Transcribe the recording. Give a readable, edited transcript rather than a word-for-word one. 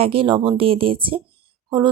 আগেই লবণ দিয়ে দিয়েছি। হলুদ।